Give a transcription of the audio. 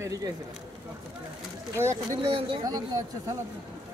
ওই একটা ডিম দেন তো। আচ্ছা সালাদ।